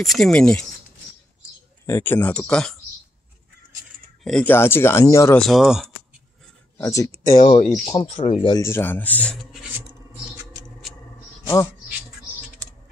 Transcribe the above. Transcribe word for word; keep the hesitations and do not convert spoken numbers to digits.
fifteen minute 이렇게 놔둘까? 이게 아직 안 열어서 아직 에어 이 펌프를 열지를 않았어. 어?